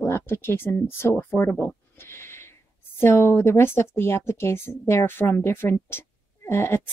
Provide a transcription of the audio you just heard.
Appliques and so affordable. So the rest of the appliques, they're from different.